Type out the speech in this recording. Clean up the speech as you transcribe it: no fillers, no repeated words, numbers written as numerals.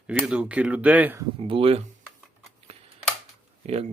Відгуки людей були. Як